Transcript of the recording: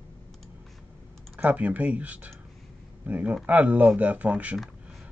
Copy and paste. There you go. I love that function.